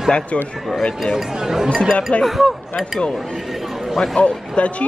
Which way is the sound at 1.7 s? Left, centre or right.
Centre.